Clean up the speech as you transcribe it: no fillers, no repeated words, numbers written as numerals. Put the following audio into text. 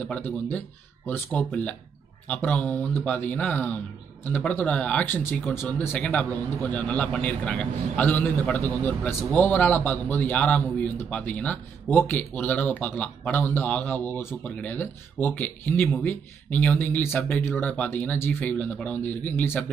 படத்துக்கு வந்து ஒரு ஸ்கோப் இல்லை. அப்புறம் வந்து பார்த்தீங்கன்னா இந்த படத்தோட ஆக்ஷன் சீக்வன்ஸ் வந்து செகண்ட் ஹாஃபில் வந்து கொஞ்சம் நல்லா பண்ணியிருக்கிறாங்க. அது வந்து இந்த படத்துக்கு வந்து ஒரு ப்ளஸ். ஓவராலாக பார்க்கும்போது யாரா மூவி வந்து பார்த்தீங்கன்னா ஓகே, ஒரு தடவை பார்க்கலாம். படம் வந்து ஆகா ஓகோ சூப்பர் கிடையாது. Okay, Hindi movie. நீங்கள் வந்து இங்கிலீஷ் சப்டைட்டிலோட பார்த்தீங்கன்னா G5ல அந்த படம் வந்து இருக்குது. இங்கிலீஷ்.